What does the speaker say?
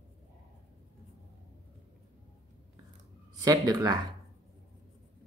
Xét được là.